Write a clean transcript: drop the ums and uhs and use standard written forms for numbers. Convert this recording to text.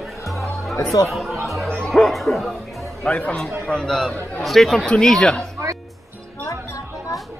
It's soft. Right from the Straight from Tunisia.